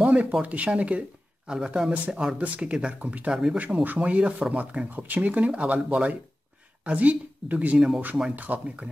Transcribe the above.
تمام پارتیشن که البته مثل hard disk که در کامپیوتر می باشه، ما شما این را فرمات کنیم. خب، چی می‌کنیم؟ اول بالای از این دو گزینه ما شما انتخاب می‌کنیم.